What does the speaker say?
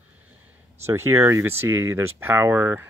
So here you can see there's power.